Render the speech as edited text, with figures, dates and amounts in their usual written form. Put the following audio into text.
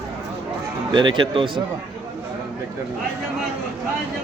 Bereketli olsun.